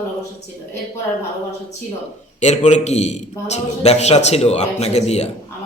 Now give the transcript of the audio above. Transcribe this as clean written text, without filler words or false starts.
ভালোবাসা ছিল, এরপর আর ভালোবাসা ছিল না। এরপরে কি ছিল? ব্যবসা ছিল আপনাকে দিয়া?